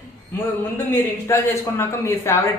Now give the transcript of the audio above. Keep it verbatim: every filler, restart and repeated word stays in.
ముందు మీరు ఇన్స్టాల్ చేసుకున్నాక మీ ఫేవరెట్.